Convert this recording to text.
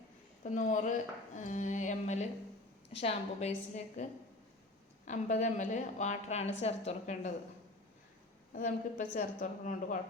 ഇപ്പോൾ 100 ml shampoo ബേസിലേക്ക് 50 ml വാട്ടറാണ് ചേർത്ത് കൊടുക്കേണ്ടത്. അത് നമുക്കിപ്പോൾ ചേർത്ത് കൊടുക്കണോണ്ട് കുഴപ്പമില്ല.